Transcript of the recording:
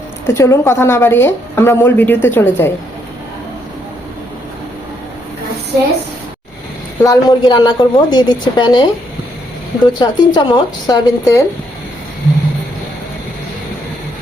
তো চলুন কথা না বাড়িয়ে আমরা মূল ভিডিওতে চলে যাই। লাল মুরগি রান্না করব। দিয়ে দিচ্ছি প্যানে 2-3 চামচ সয়াবিন তেল।